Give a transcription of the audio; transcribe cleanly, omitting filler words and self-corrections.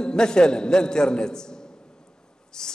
Matalan, l'internet.